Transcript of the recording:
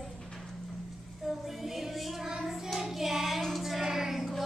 The leaves once again turn.